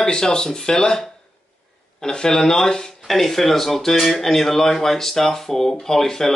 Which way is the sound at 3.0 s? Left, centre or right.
Centre.